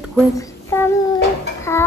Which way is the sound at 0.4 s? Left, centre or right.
Centre.